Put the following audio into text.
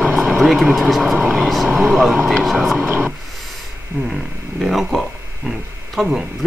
ですね。ブレーキも効くし、加速もいいし、ほんと運転しやすいと。うん。で、なんか、多分、ブレ